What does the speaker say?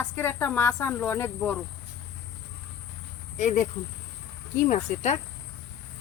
আজকের একটা মাছ আনলো অনেক বড়, এই দেখুন কি মাছ এটা।